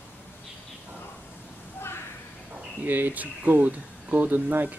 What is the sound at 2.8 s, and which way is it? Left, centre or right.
Speech, right.